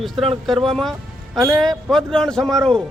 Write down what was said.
વિસ્તરણ કરવામાં અને પદગ્રહણ સમારોહ.